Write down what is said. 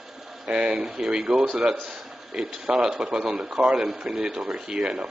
And here we go. So that's it found out what was on the card and printed it over here and